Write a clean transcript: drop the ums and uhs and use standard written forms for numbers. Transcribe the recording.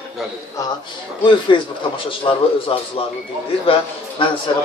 Bəli. Aha. Buyur, Facebook tamaşaçılarına öz arzularını bildir və mən sənə.